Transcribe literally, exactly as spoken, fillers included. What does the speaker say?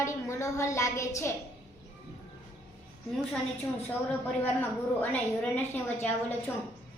મનોહર લાગે છે. હું શનિ છું. સૌર પરિવારમાં ગુરુ અને યુરેનસની વચ્ચે આવેલો છું.